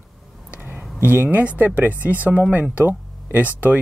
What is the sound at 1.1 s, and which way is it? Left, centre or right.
Speech, right.